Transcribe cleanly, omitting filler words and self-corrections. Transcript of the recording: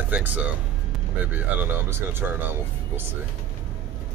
I think so. Maybe. I don't know. I'm just going to turn it on. We'll see.